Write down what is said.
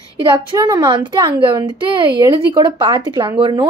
இது ஆக்சுவலாக நம்ம வந்துட்டு அங்கே வந்துட்டு எழுதி கூட பார்த்துக்கலாம். அங்கே ஒரு நோட்.